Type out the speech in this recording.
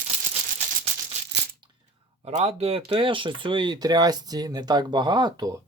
Радує те, що цієї трясці не так багато.